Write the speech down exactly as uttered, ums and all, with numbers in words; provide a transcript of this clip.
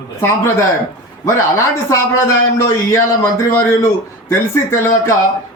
సాంప్రదాయం. మరి అలాంటి సాంప్రదాయంలో ఇవాళ మంత్రివర్యులు తెలిసి తెలియక.